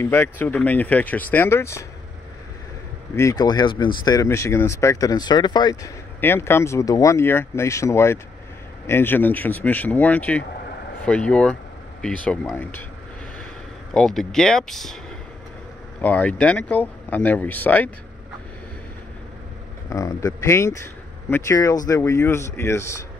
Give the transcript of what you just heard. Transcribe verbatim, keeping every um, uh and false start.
Back to the manufacturer standards. Vehicle has been state of Michigan inspected and certified and comes with the one-year nationwide engine and transmission warranty for your peace of mind. All the gaps are identical on every side. Uh, the paint materials that we use is